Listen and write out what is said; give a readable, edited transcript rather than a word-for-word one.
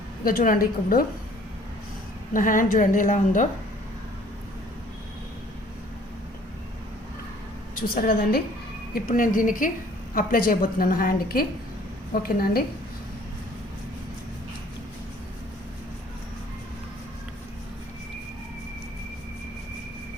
ఇక చూడండి, ఇప్పుడు నా హ్యాండ్ చూడండి ఎలా ఉందో చూసారు కదండి. ఇప్పుడు నేను దీనికి అప్లై చేయబోతున్నాను హ్యాండ్కి. ఓకేనా అండి.